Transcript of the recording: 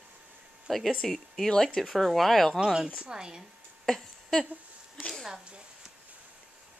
I guess he liked it for a while, huh? He's playing. He loved it.